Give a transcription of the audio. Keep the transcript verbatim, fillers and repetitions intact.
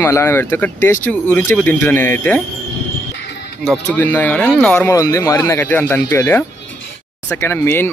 అలానే పెడితే ఒక టేస్ట్ గురించి ఇప్పుడు తింటున్నాను నేనైతే. గప్చుప్ తిన్నా కానీ నార్మల్ ఉంది, మరి నాకైతే అంత అనిపించలే. Second main.